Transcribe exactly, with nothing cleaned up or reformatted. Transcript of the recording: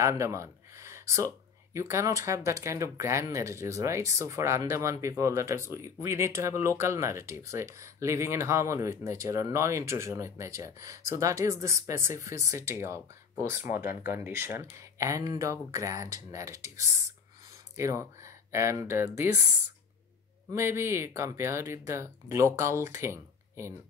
Andaman. So you cannot have that kind of grand narratives, right? So for Andaman people, that is, we need to have a local narrative, say living in harmony with nature or non-intrusion with nature. So that is the specificity of postmodern condition and of grand narratives, you know. And uh, this may be compared with the glocal thing in.